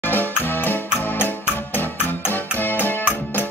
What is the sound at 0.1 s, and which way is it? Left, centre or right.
Music, left.